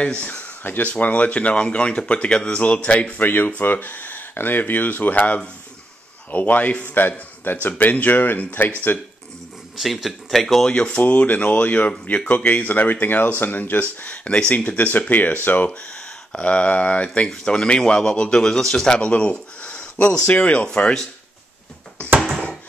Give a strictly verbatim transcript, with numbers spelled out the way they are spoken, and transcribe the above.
I just want to let you know I'm going to put together this little tape for you, for any of you who have a wife that, that's a binger and takes to seems to take all your food and all your, your cookies and everything else, and then just and they seem to disappear. So uh, I think so. In the meanwhile, what we'll do is let's just have a little little cereal first.